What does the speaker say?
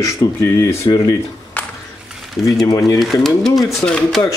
Штуки ей сверлить, видимо, не рекомендуется. Итак,